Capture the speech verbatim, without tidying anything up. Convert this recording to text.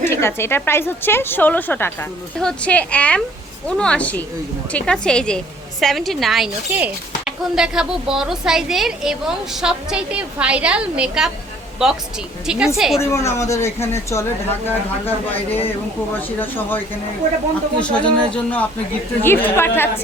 ঠিক আছে, এটার প্রাইস হচ্ছে ষোলোশো টাকা। হচ্ছে এম উনআশি, ঠিক আছে, এই যে সেভেন্টি নাইন। ওকে, এখন দেখাবো বড় সাইজের এবং সবচাইতে ভাইরাল মেকআপ বক্সটি, ঠিক আছে। পরিমাণ আমাদের এখানে চলে ঢাকা, ঢাকার বাইরে এবং প্রবাসীরা সহ এখানে আত্মীয় স্বজনের জন্য আপনি গিফটের গিফট পাঠাচ্ছে।